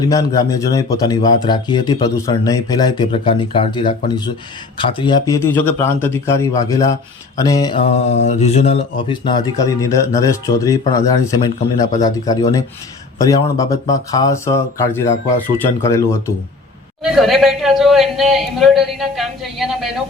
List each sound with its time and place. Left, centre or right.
0.0 s mantra: centre
17.0 s a man's voice: centre